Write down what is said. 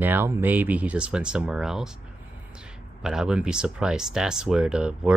Now, maybe he just went somewhere else. But I wouldn't be surprised. That's where the